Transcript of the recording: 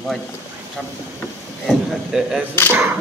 Vagy csak Hát ez.